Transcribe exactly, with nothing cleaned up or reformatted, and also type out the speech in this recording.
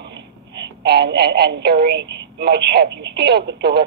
And, and, and very much have you feel that the